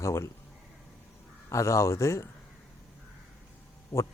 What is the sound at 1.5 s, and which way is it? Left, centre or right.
Speech, left.